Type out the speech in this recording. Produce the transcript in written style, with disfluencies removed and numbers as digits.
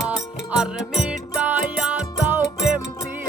আর মিটাইয়া দাও প্রেম।